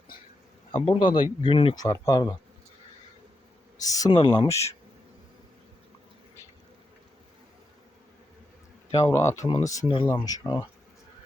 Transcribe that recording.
Ha, burada da günlük var, pardon. Sınırlamış. Yavru atımını sınırlamış. Ha.